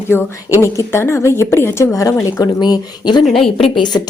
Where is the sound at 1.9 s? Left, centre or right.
Left.